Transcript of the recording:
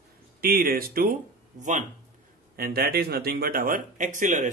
T raised to 1, and that is nothing but our acceleration.